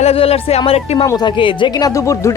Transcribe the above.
জুয়েলার্সে আমার একটি মামু থাকে, যে কিনা দুপুর 2টা।